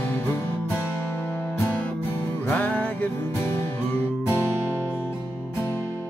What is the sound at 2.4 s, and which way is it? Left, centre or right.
Music, left.